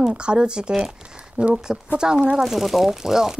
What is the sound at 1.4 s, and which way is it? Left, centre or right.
Speech, right.